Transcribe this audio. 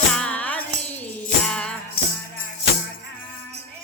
આવ્યા. મારા કાનાને.